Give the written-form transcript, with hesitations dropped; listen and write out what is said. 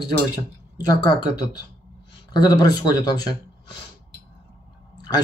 Сделайте? Как это происходит вообще? А